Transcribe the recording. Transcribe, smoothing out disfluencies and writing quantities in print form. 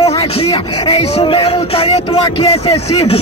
Hemorragia, é isso mesmo, o talento aqui é excessivo.